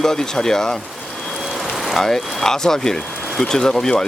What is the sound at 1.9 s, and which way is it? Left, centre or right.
Speech, centre.